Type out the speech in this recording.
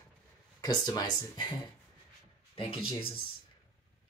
Customized it. Thank you, Jesus.